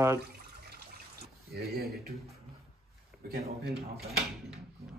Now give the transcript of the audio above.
Yeah, you do. We can open outside.